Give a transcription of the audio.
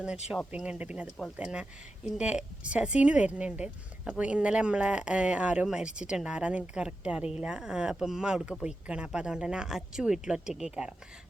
ഒരു ഷോപ്പിംഗ് ഉണ്ട്. പിന്നെ അതുപോലെ തന്നെ എന്റെ ശസീന് വരുന്നുണ്ട്. അപ്പോൾ ഇന്നലെ നമ്മളെ ആരോ മരിച്ചിട്ടുണ്ട്, ആരാന്ന് എനിക്ക് കറക്റ്റ് അറിയില്ല. അപ്പം ഉമ്മ അവിടേക്ക് പോയിക്കണം. അപ്പോൾ അതുകൊണ്ട് തന്നെ അച്ചു വീട്ടിലൊറ്റയ്ക്ക് കയറും.